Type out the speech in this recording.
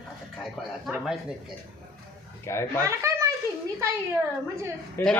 आता काय तुला माहित नाही काय? काय मला काय माहिती, मी काय म्हणजे.